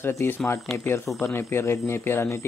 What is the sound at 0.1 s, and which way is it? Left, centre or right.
A man's voice, left.